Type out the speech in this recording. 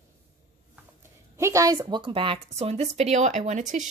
Hey guys, welcome back. So in this video, I wanted to